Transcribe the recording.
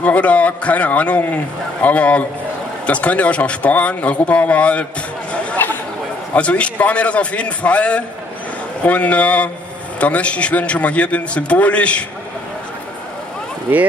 Oder keine Ahnung, aber das könnt ihr euch auch sparen, Europawahl. Also ich spare mir das auf jeden Fall und da möchte ich, wenn ich schon mal hier bin, symbolisch.